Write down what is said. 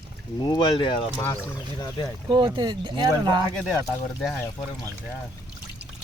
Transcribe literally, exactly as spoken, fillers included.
Mobile দেয়া। মাছ কোতে mobile আগে দেয়া, তারপরে দেখায়, পরে মাছ দেয়া।